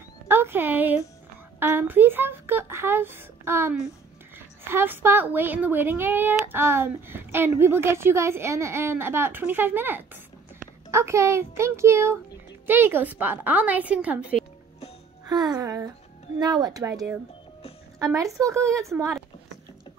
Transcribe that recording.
Okay. Please have Spot wait in the waiting area, and we will get you guys in in about 25 minutes. Okay, thank you. There you go, Spot. All nice and comfy. Now what do I do? I might as well go get some water.